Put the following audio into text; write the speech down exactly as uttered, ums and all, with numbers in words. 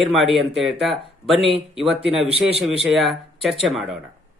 ಮಾಡಿ ಅಂತ ಹೇಳ್ತಾ ಬನ್ನಿ ಇವತ್ತಿನ ವಿಶೇಷ ವಿಷಯ ಚರ್ಚೆ ಮಾಡೋಣ.